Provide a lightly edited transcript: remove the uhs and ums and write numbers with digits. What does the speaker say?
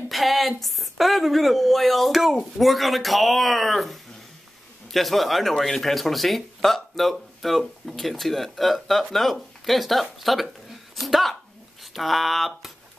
Pants. And I'm gonna oil. Go work on a car. Guess what? I'm not wearing any pants. Want to see? No, no, you can't see that. No. Okay, stop. Stop it. Stop. Stop.